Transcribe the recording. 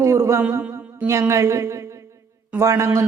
പൂർവം ഞങ്ങൾ വണങ്ങുന്നു.